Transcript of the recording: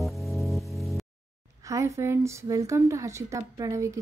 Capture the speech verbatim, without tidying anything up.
Hi friends, welcome to Harshita Pranavi.